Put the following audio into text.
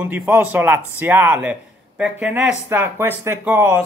Un tifoso laziale, perché Nesta queste cose.